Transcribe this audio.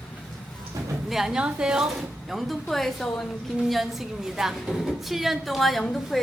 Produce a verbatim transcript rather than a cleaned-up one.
네, 안녕하세요. 영등포에서 온 김연숙입니다. 칠 년 동안 영등포에